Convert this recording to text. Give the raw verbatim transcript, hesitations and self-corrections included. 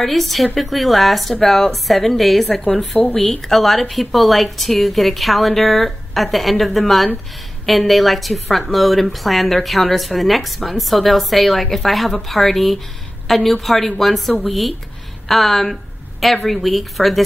Parties typically last about seven days, like one full week. A lot of people like to get a calendar at the end of the month, and they like to front load and plan their calendars for the next month. So they'll say, like, if I have a party, a new party once a week, um, every week for this